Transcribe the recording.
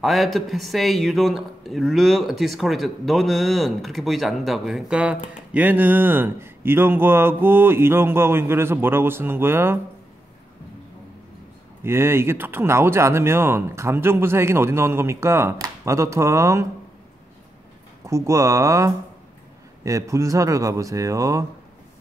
I have to say you don't look discouraged. 너는 그렇게 보이지 않는다고요. 그러니까 얘는 이런 거하고 이런 거하고 연결해서 뭐라고 쓰는 거야? 예, 이게 툭툭 나오지 않으면 감정분사 얘기는 어디 나오는 겁니까? Mother tongue, 국어, 예, 분사를 가보세요.